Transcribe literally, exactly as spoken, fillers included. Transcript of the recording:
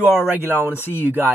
You are a regular, I wanna see you guys.